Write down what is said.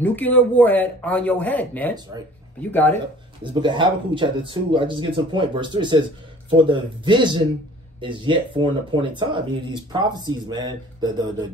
Nuclear warhead on your head, man. That's right. You got it. Yep. This book of Habakkuk chapter 2, I just get to the point. Verse 3 says, for the vision is yet for an appointed time. You know, these prophecies, man, the